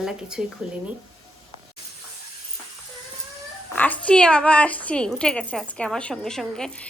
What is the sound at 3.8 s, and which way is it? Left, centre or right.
A woman's voice, centre.